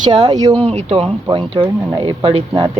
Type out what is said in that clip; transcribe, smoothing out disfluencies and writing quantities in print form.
Siya yung itong pointer na naipalit natin.